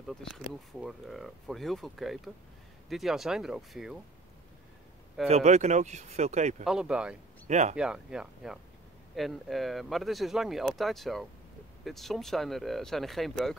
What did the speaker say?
Dat is genoeg voor heel veel kepen. Dit jaar zijn er ook veel. Veel beukennootjes of veel kepen? Allebei. Ja. Ja. Maar dat is dus lang niet altijd zo. Soms zijn er geen beuken.